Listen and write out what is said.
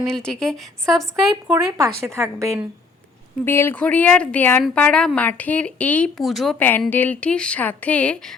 চ্যানেলটিকে সাবস্ক্রাইব করে পাশে থাকবেন। বেলঘরিয়ার দেয়ানপাড়া মাঠের এই পুজো প্যান্ডেলটির সাথে।